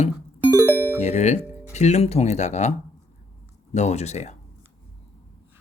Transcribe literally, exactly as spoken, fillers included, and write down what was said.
얘를 필름통에다가 넣어주세요.